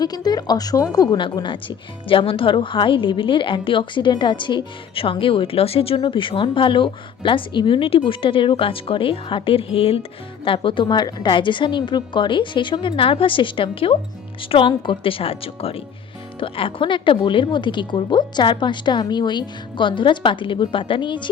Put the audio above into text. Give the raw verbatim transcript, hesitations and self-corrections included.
কিন্তু এর অসংখ্য গুণাগুণ আছে, যেমন ধরো হাই লেভেলের অ্যান্টিঅক্সিডেন্ট আছে, সঙ্গে ওয়েট লসের জন্য ভীষণ ভালো, প্লাস ইমিউনিটি বুস্টারেরও কাজ করে, হার্টের হেলথ, তারপর তোমার ডাইজেশান ইমপ্রুভ করে, সেই সঙ্গে নার্ভাস সিস্টেমকেও স্ট্রং করতে সাহায্য করে। তো এখন একটা বোলের মধ্যে কি করব, চার পাঁচটা আমি ওই গন্ধরাজ পাতিলেবুর পাতা নিয়েছি।